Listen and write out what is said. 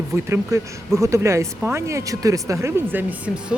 Витримки. Виготовляє Іспанія, 400 гривень замість 700.